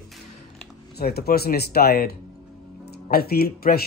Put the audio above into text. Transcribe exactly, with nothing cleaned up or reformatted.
So if the person is tired, I'll feel pressure.